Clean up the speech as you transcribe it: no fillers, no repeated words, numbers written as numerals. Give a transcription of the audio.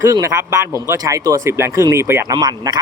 ครึ่งนะครับบ้านผมก็ใช้ตัว 10 แรงครึ่งนี่ประหยัดน้ำมันนะครับ